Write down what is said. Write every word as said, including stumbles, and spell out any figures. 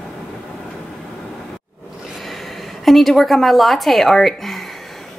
I need to work on my latte art.